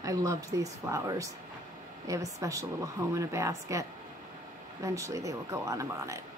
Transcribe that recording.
I loved these flowers. They have a special little home in a basket. Eventually they will go on a bonnet.